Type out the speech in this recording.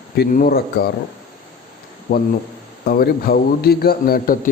പിന്മുറക്കാർ വന്നു. അവർ ഭൗതിക നേട്ടത്തിന്.